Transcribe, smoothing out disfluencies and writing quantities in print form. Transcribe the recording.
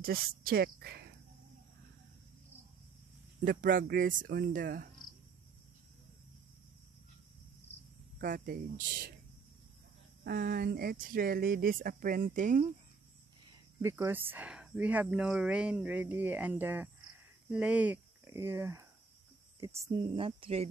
Just check the progress on the cottage, and it's really disappointing because we have no rain really, and the lake, yeah, it's not